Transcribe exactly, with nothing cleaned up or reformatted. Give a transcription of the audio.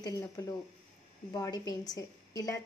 నొప్పులు, body pains ఇలా.